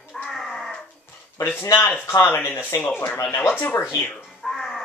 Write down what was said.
But it's not as common in the single player mode. Now, what's over here?